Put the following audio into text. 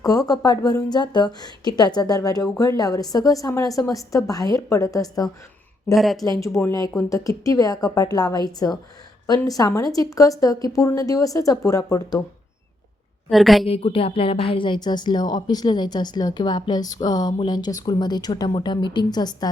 इतकं कपाट भरून जातं की त्याचा दरवाजा उघडल्यावर सगळं सामान असं मस्त बाहेर पडत असतं. घरातल्यांची बोलणे ऐकून तर किती वेळा कपाट लावायचं, पण सामानच इतकं असतं की पूर्ण दिवसच अपुरा पडतो. तर घाईघाई कुठे आपल्याला बाहेर जायचं असलं, ऑफिसला जायचं असलं किंवा आपल्या मुलांच्या स्कूलमध्ये छोट्या मोठ्या मीटिंग्स असतात.